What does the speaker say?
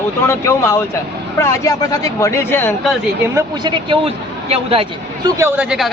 ઉત્તરાયણનો કેવો માહોલ છે. પણ આજે આપણા સાથે એક વડીલ છે, અંકલ છે, એમને પૂછે કે કેવું કેવું થાય છે, શું કેવું થાય છે કાકા?